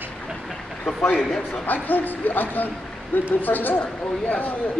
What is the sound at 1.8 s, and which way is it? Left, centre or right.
Speech, left.